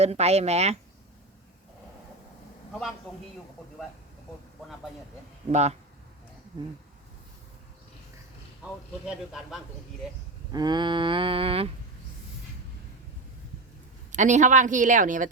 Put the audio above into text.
นไปแหม เขาว่างตรงที่อยู่กับบ่ถือว่ากับบ่นับว่าเยินเด้ บ่ เอาทดแทนด้วยการว่างตรงที่เด้ อืมอันนี้เขาวางที่แล้วนี่ว่า